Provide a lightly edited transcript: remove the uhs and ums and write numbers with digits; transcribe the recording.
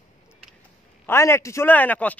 আয় না, একটু চলে আয় না কষ্ট।